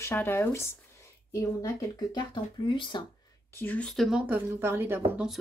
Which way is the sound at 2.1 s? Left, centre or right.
Left.